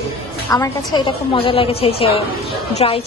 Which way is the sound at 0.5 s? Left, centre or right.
Centre.